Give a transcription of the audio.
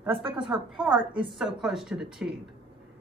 That's because her part is so close to the tube.